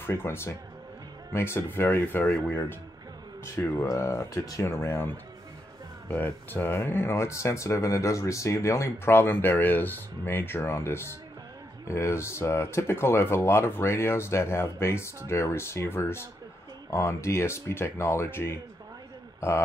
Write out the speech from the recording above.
Frequency. Makes it very, very weird to tune around. But, you know, it's sensitive and it does receive. The only problem there is, major on this, is typical of a lot of radios that have based their receivers on DSP technology.